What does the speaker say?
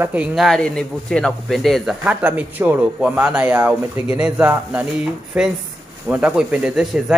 Unataka ing'are, nivutie na kupendeza. Hata michoro, kwa maana ya umetengeneza nani fence, unataka uipendezeshe zaidi.